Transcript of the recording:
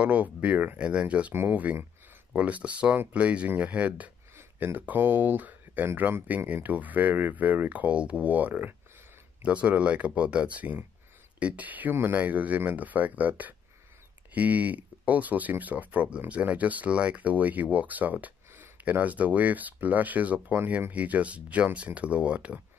Bottle of beer and then just moving while the song plays in your head in the cold and jumping into very, very cold water. That's what I like about that scene. It humanizes him in the fact that he also seems to have problems, and I just like the way he walks out. And as the wave splashes upon him, he just jumps into the water.